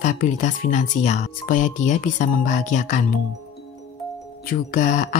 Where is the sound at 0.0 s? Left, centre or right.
Left.